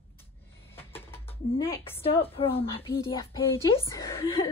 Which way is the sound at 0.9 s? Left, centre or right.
Centre.